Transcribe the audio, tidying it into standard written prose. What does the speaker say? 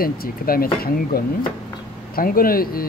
그 다음에 당근을.